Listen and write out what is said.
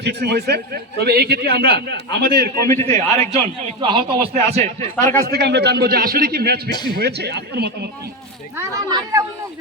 Fixing হয়েছে। তবে এই ক্ষেত্রে আমরা আমাদের কমিটিতে আরেকজন একটু আহত অবস্থায় আছে, তার কাছ থেকে আমরা জানবো যে আসলে কি ম্যাচ ফিক্সিং হয়েছে, আপনার মতামত কি?